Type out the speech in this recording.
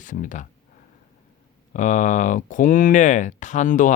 있습니다. 공내 탄도학.